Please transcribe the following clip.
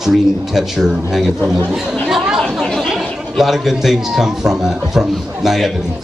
Dream catcher hanging from the. A lot of good things come from naivety.